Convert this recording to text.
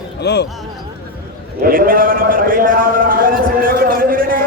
Hello. 8వ number బయలుదేరాలి. ఆలస్యం లేకుండా. అంజిరెడ్డి.